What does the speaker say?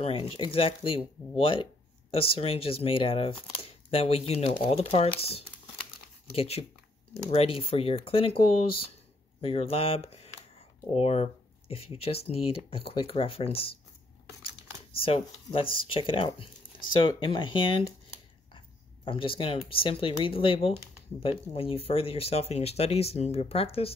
Syringe, exactly what a syringe is made out of. That way you know all the parts, get you ready for your clinicals or your lab, or if you just need a quick reference. So let's check it out. So in my hand, I'm just going to simply read the label, but when you further yourself in your studies and your practice,